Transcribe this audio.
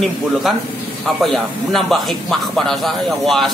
Menimbulkan apa ya, menambah hikmah kepada saya. Wah,